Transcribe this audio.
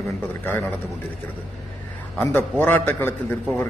என்பதற்காக நடந்து கொண்டிருக்கிறது. அந்த போராட்ட களத்தில் நிற்பவர்கள்.